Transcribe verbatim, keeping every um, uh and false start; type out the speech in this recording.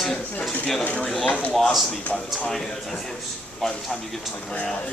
To, to get a very low velocity by the time that you, by the time you get to the ground.